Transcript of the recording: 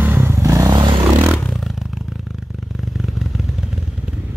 (no speech)